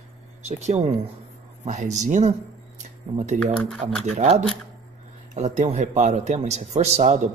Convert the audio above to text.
Isso aqui é uma resina, um material amadeirado. Ela tem um reparo até mais reforçado.